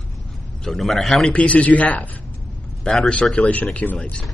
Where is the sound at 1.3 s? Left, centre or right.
Left.